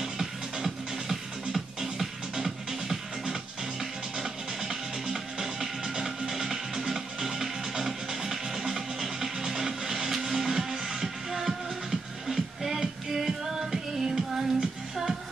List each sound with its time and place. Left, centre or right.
0.0 s music: centre